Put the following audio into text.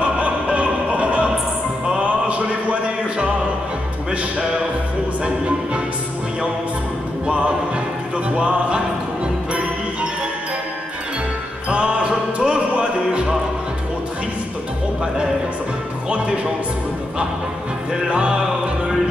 Ah, je les vois déjà, tous mes chers faux amis, souriant sous le poids du devoir accompli. Ah, je te vois déjà, trop triste, trop à l'aise, protégeant sous le drap tes larmes.